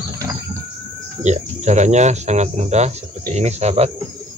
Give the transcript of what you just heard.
Ya, caranya sangat mudah seperti ini sahabat.